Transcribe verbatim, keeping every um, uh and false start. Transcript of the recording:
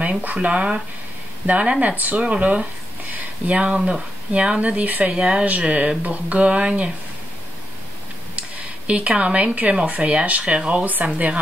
Même couleur. Dans la nature, là, il y en a. Il y en a des feuillages euh, Bourgogne. Et quand même que mon feuillage serait rose, ça me dérange.